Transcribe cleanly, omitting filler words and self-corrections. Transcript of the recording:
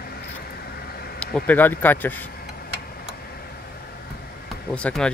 Vou pegar o alicate, acho. Ou será que não.